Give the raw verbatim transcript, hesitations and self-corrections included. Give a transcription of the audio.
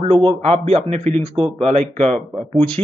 लोगों आप भी अपने फीलिंग्स को लाइक पूछिए।